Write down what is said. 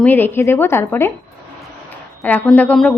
রেখে দেবো তারপরে। আর এখন দেখো আমরা।